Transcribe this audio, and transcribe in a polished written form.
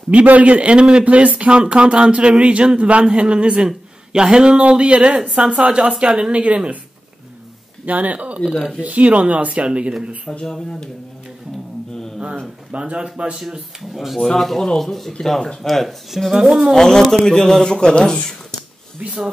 Bir bölge enemy players can't enter a region when Helen is in. Ya Helen'ın olduğu yere sen sadece askerlerine giremiyorsun. Yani İlla ki Heron ve askerle girebiliyorsun. Hacı abi nerede benim ya? Ha, bence artık başlayabiliriz. Saat 10 oldu. 2 Tamam. dakika. Evet. Şimdi ben 10 mu oldu? Anlatım videoları bu kadar. Bir saat.